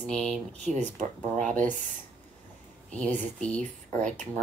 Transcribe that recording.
Name? He was Barabbas. He was a thief or a